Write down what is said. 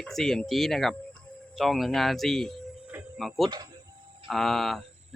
CMG นะครับ 215C มังคุด